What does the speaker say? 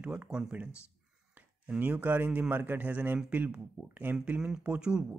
What? Confidence. New car in the market has an ample boot. Ample mean প্রচুর বুট।